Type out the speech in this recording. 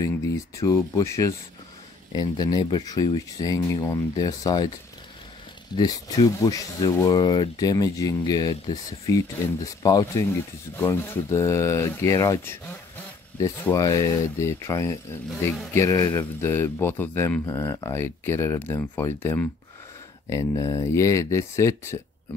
These two bushes and the neighbor tree which is hanging on their side. These two bushes were damaging the soffit and the spouting. It is going through the garage. That's why they get rid of the both of them. I get rid of them for them, and yeah, that's it.